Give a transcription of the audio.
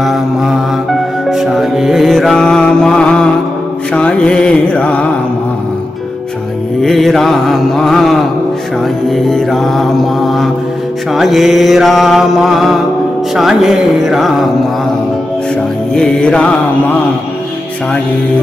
Rama Sai Rama Sai Rama Sai Rama Sai Rama Sai Rama Sai Rama Sai Rama Sai.